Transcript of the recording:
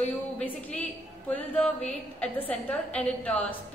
You basically pull the weight at the center and it